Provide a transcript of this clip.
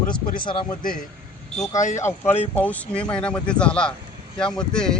परिसरामध्ये जो काही अवकाळी पाऊस मे महिन्यामध्ये झाला, त्यामध्ये.